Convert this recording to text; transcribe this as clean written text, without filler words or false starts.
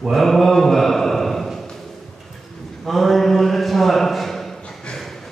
Well, well, well. I'm a touch.